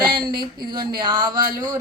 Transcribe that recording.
అండి, ఇదిగోండి ఆవాలు.